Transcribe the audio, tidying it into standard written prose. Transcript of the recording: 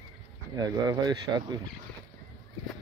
E agora vai o chato.